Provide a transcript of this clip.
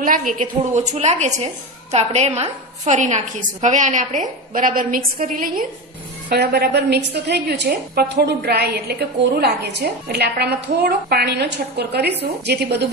લાગે કે થોડું ઓછું લાગે છે તો આપણે એમાં ફરી નાખીશું. હવે આને આપણે બરાબર મિક્સ કરી લઈએ. હવે બરાબર મિક્સ તો થઈ ગયું છે, પણ થોડું ડ્રાય એટલે કે કોરું લાગે છે, એટલે આપણે આમાં થોડો પાણીનો છટકોર કરીશું, જેથી બધું.